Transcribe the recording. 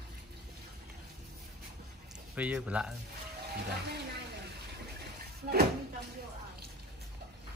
ពេលយើងប្រឡាក់ពីដែរ។